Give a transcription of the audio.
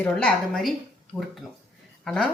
அந்த மாதிரி உருட்டணும். ஆனால்.